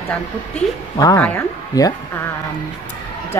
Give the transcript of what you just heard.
Dan putih pakaian.